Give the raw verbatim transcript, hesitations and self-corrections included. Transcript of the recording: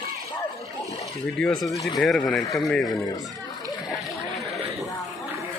Video सोचै छी ढेर बनैल, कमे बनै छै।